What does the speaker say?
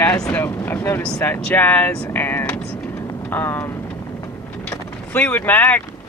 Jazz though, I've noticed that jazz and Fleetwood Mac.